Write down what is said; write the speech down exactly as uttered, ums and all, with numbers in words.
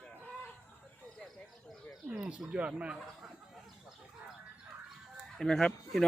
อืมสุดยอดมาก เห็นไหมครับพี่น้อง